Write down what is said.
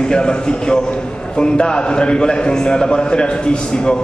Michela Batticchio fondato, tra virgolette, un laboratorio artistico.